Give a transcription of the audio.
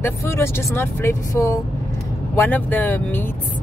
The food was just not flavorful. One of the meats